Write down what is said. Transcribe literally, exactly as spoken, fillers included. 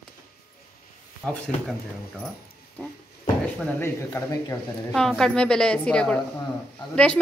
Half silk ಅಂತ ಹೇಳ್ಬಿಟ್ಟು ರೇಷ್ಮೆನಲ್ಲಿ ಈಗ ಕಡಿಮೆ ಕೇಳ್ತಾರೆ. ಕಡಿಮೆ ಬೆಲೆ ಸೀರೆಗಳು. ರೇಷ್ಮೆ.